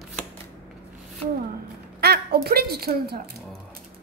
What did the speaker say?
우와. 아, 프린트 전설. 와.